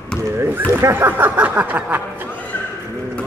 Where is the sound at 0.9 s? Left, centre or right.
Right.